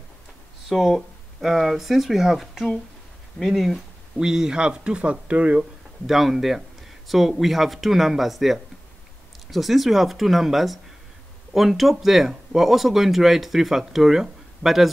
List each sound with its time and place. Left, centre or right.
0.7 s speech: centre; by 5.6 s right
5.6 s speech: centre